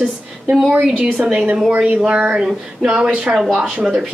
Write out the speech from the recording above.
Just the more you do something, the more you learn. You know, I always try to watch from other people.